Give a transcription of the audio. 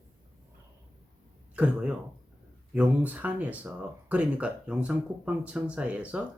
그리고요, 용산에서, 그러니까 용산국방청사에서